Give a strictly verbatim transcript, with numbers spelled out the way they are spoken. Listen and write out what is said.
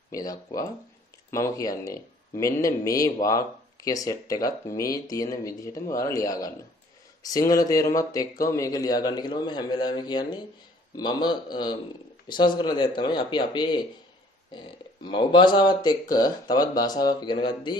මේ දක්වා. මම කියන්නේ මෙන්න මේ වාක්‍ය සෙට් එකත් මේ තියෙන විදිහටම ඔයාලා ලියා ගන්න. සිංහල තේරුමත් එක්කම මේක ලියා ගන්න කියලා මම හැම වෙලාවෙම කියන්නේ. මම විශ්වාස කරන දෙයක් තමයි අපි අපේ මව් භාෂාවත් එක්ක තවත් භාෂාවක් ඉගෙන ගද්දී.